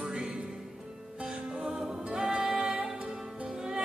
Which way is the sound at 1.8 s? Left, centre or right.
Centre.